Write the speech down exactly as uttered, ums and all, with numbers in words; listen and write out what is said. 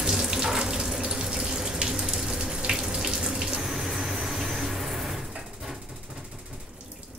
(no speech)